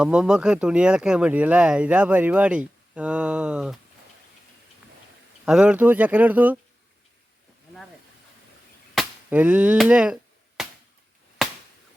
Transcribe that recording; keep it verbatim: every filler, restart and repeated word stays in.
അമ്മമ്മക്ക് തുണി അലക്കാൻ വേണ്ടി അല്ലേ? ഇതാ പരിപാടി. ആ, അതെടുത്തു, ചെക്കനെടുത്തു എല്ലാം.